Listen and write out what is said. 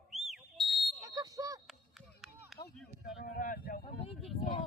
Так а що? Вийдіть.